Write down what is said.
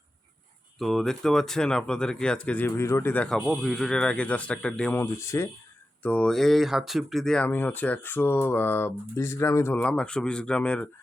তো দেখতে পাচ্ছেন, আপনাদেরকে আজকে যে ভিডিওটি দেখাবো, ভিডিওটির আগে জাস্ট একটা ডেমো দিচ্ছি। তো এই হাত ছিপটি দিয়ে আমি হচ্ছে 120 গ্রামই ধরলাম, 120 গ্রামের।